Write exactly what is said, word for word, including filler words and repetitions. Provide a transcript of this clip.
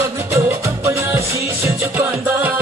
भगतो अपना शीश झुकांदा।